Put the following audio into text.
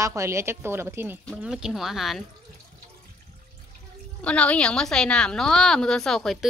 ข่อยเหลือจักโตแล้วบัดทีนี้ เบิ่งมันมากินหัวอาหาร มันเอาอีหยังมาใส่น้ำเนาะ มื้อเช้าข่อยต